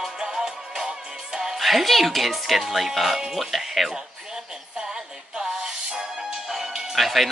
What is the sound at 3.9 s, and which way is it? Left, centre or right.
Music, centre.